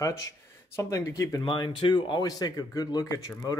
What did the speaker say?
Touch. Something to keep in mind too, always take a good look at your motor.